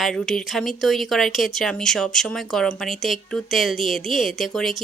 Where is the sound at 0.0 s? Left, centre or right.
Centre.